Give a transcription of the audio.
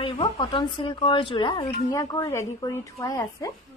Cotton চিল্কৰ যোৰা আৰু ধুনীয়াকৈ ৰেডি কৰি থোৱাই আছে।